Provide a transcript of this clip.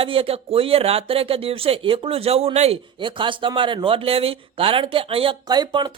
કે કોઈએ રાત્રે કે દિવસે એકલું જવું નહીં, એ ખાસ તમારે નોંધ લેવી, કારણ કે અહીંયા કંઈ પણ.